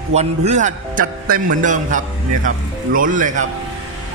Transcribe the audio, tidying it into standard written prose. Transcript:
วันพฤหัสจัดเต็มเหมือนเดิมครับเนี่ยครับล้นเลยครับ